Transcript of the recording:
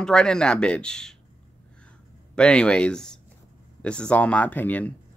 Right in that bitch. But anyways, this is all my opinion.